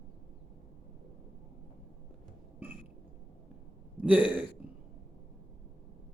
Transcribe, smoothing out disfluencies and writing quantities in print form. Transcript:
Yeah.